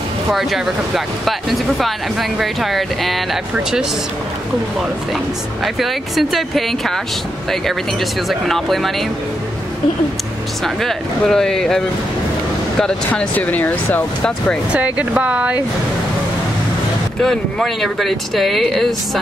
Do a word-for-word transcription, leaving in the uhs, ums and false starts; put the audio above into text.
Before our driver comes back. But it's been super fun. I'm feeling very tired and I purchased a lot of things. I feel like since I pay in cash, like everything just feels like Monopoly money. Just not good. Literally, I've got a ton of souvenirs, so that's great. Say goodbye. Good morning, everybody. Today is Sunday.